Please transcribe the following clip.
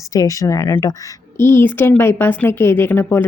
സ്റ്റേഷനാണ് കേട്ടോ. ഈ ഈസ്റ്റേൺ ബൈപ്പാസിനൊക്കെ എഴുതിയേക്കണ പോലെ.